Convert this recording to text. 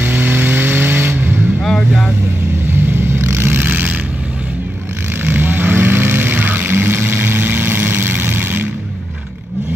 Oh, Johnson.